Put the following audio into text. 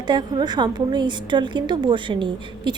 এখনও সম্পূর্ণ স্টল কিন্তু বসেনি। কিছু।